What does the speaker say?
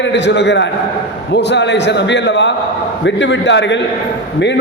என்று சொல்லுகிறான். மூசா அலைஹிஸ்ஸலாம் நபி அல்லவா, விட்டு விட்டார்கள். மீன்.